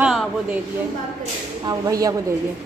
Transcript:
हाँ वो दे दिया, हाँ वो भैया को दे दिया।